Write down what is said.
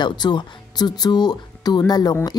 Loh chu, chu chu tuna lawng.